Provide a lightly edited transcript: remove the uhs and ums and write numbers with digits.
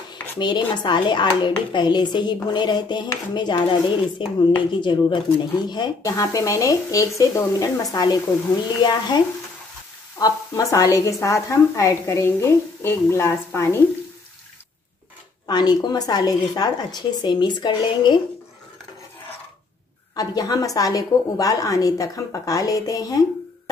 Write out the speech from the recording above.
मेरे मसाले ऑलरेडी पहले से ही भुने रहते हैं, तो हमें ज़्यादा देर इसे भूनने की ज़रूरत नहीं है। यहाँ पे मैंने 1 से 2 मिनट मसाले को भून लिया है। अब मसाले के साथ हम ऐड करेंगे 1 गिलास पानी। पानी को मसाले के साथ अच्छे से मिक्स कर लेंगे। अब यहाँ मसाले को उबाल आने तक हम पका लेते हैं।